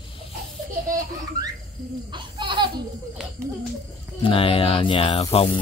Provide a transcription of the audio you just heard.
Này nhà Phong.